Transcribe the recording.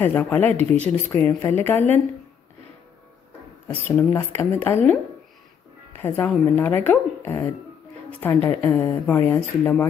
ከዛ በኋላ deviation square እንፈልጋለን። እሱንም እናስቀምጣለን። ከዛ አሁን የምናደርገው standard variance ኡን።